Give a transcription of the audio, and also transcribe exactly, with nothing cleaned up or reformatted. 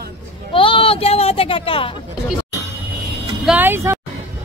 ओ क्या बात है काका। गाइस।